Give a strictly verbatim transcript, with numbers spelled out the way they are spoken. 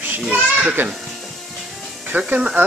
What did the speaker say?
She is cooking. Cooking up.